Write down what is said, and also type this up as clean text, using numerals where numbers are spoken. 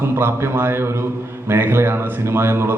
പ്രാപ്യമായ ഒരു മേഖലയാണ് സിനിമ എന്നുള്ളത്.